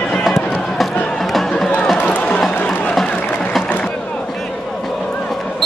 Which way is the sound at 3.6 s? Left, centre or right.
Left.